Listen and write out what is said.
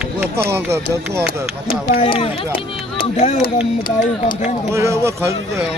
我刚刚个，别刚个， ကိုပိုင်ဦးတိုင်းဟိုကောင်မပါဘူးကောင်ထဲ 我看这个。